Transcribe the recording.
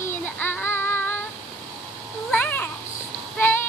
A flash.